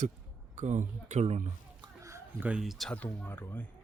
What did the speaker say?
그 결론은 그러니까 이 자동화로.